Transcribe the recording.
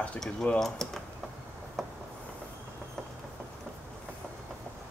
Plastic as well.